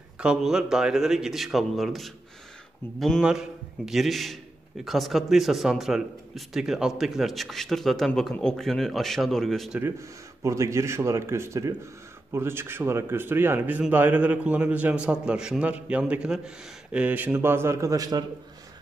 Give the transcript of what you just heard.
Kablolar dairelere gidiş kablolarıdır. Bunlar giriş, kaskatlıysa santral, üstteki alttakiler çıkıştır. Zaten bakın ok yönü aşağı doğru gösteriyor. Burada giriş olarak gösteriyor. Burada çıkış olarak gösteriyor. Yani bizim dairelere kullanabileceğimiz hatlar şunlar, yandakiler. Şimdi bazı arkadaşlar